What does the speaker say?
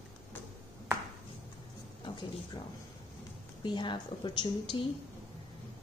Okay, Libra, we have opportunity.